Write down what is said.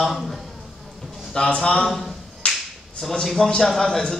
打叉，什么情况下它才是？